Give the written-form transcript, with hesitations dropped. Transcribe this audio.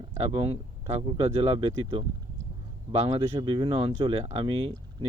এবং ঠাকুরগাঁ জেলা ব্যতীত বাংলাদেশের বিভিন্ন অঞ্চলে আমি।